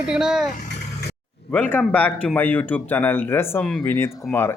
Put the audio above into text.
Welcome back to my YouTube channel Rasam Vineeth Kumar.